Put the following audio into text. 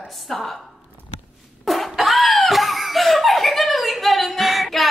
Stop. Are you going to leave that in there?